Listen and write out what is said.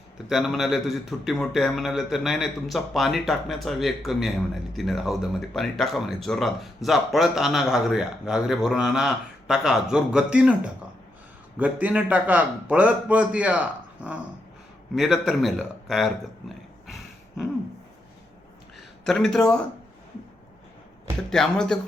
तर त्यानं म्हणाले, तुझी थुट्टी मोठी आहे म्हणाले. तर नाही नाही, तुमचा पाणी टाकण्याचा वेग कमी आहे म्हणाले. तिने हौदामध्ये पाणी टाका म्हणे जोरात, जा पळत आणा घागऱ्या, घागरे भरून आणा, टाका जोर गतीनं टाका, गतीनं टाका, पळत पळत या. हां, मेलं तर मेलं, काय हरकत नाही. तर मित्र, तर त्यामुळे ते.